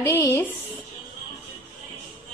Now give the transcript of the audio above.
This.